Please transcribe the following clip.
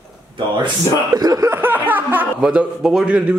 Dogs. But what are you going to do?